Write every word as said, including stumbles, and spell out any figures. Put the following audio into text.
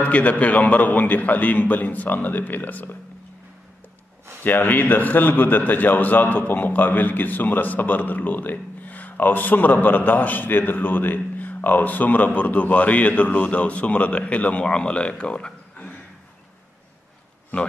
کې د پیغمبر غوندې حلیم بل انسان نه دی پیدا شوی چې هغې د خلکو د تجاوزاتو په مقابل کې څومره صبر درلودی او څومره برداشت یې درلودی او څومره بردباري یې درلوده او څومره د حلم معامله یې کوله. نو.